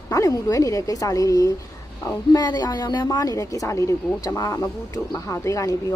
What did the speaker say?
နားလည်မှုလွဲနေတဲ့ကိစ္စလေးတွေဟိုမှန်တရားရောင်နဲ့မှားနေတဲ့ကိစ္စလေးတွေကိုကျမမပုတုမဟာသွေးကနေပြီး